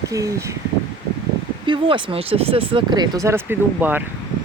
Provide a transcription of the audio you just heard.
Такий 7:30, це все закрито. Зараз піду в бар.